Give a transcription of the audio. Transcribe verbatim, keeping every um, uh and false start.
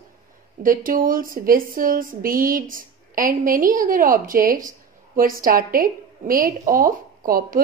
The tools, vessels, beads and many other objects were started made of copper.